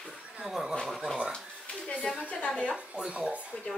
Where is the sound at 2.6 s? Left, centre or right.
Centre.